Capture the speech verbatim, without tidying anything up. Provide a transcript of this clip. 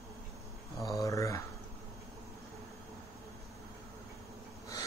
और।